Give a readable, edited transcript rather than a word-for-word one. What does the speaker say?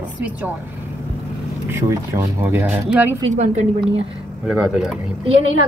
Switch on. Switch on हो गया है। यार ये फ्रिज बंद करनी पड़नी है। लगा दो यार यहीं। ये नहीं।